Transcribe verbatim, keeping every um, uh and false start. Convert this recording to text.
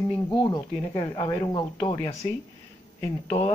Ninguno, tiene que haber un autor, y así en todas.